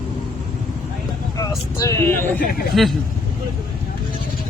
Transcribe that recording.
আস্তে।